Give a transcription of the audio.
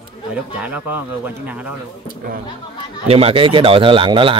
Rồi lúc chạy đó có cơ quan chức năng ở đó luôn. Nhưng mà cái đội thợ lặn đó là.